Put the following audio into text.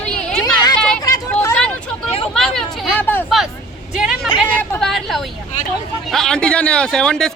એ માતાએ પોતાનો છોકરો ગુમાવ્યો છે, બસ. જેણે માતાને બહાર લાવો અહીંયા. આંટી જાન 7 ડેઝ.